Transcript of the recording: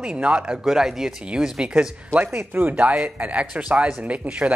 Not a good idea to use because likely through diet and exercise and making sure that